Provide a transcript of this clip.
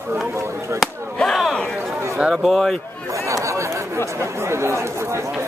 Attaboy.